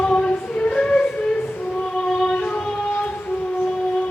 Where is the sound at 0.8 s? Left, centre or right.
Centre.